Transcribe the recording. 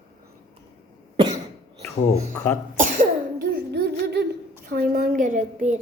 Tokat. Dur dur dur dur. Saymam gerek. Bir.